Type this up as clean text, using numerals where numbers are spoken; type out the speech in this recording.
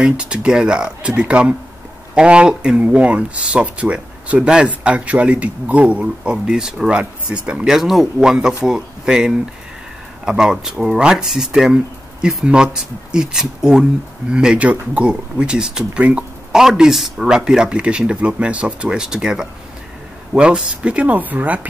Together to become all-in-one software. So that is actually the goal of this RadSystem. There's no wonderful thing about RadSystem if not its own major goal, which is to bring all these rapid application development softwares together. Well, speaking of rapid